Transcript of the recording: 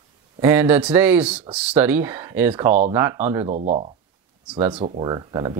And today's study is called Not Under the Law. So that's what we're going to be